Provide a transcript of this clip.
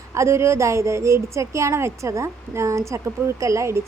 അതൊരു ഇതായത് ഇടിച്ചക്കയാണ് വെച്ചത്, ചക്കപ്പുഴുക്കല്ല.